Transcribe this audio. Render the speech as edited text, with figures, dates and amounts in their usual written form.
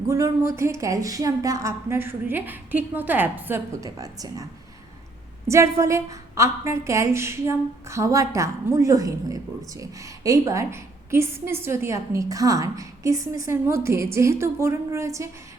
গুলোর মধ্যে ক্যালসিয়ামটা আপনার শরীরে ঠিকমতো অ্যাবজর্ব হতে পারছে না, যার ফলে আপনার ক্যালসিয়াম খাওয়াটা মূল্যহীন হয়ে পড়ছে। এইবার কিশমিশ যদি আপনি খান, কিশমিশের মধ্যে যেহেতু বোরন রয়েছে,